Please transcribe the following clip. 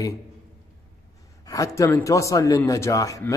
حتى من توصل للنجاح.